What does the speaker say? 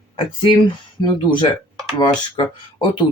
А цим, ну, дуже важко. Отут.